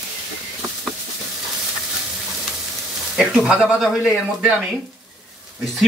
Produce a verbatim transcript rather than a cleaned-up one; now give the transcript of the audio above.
একটু ভাজা ভাজা হইলে এর মধ্যে আমি ওই।